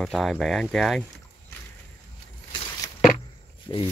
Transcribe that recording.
Tay bẻ ăn trái. Đi.